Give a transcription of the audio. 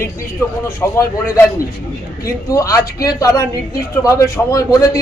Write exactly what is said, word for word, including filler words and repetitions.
নির্দিষ্ট কোনো সময় বলে দেননি, কিন্তু আজকে তারা নির্দিষ্টভাবে সময় বলে।